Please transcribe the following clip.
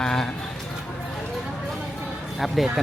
อัปเดตกัน